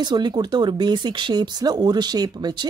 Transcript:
சொல்லி கொடுத்த ஒரு பேசிக் ஷேப்ஸில் ஒரு ஷேப் வச்சு.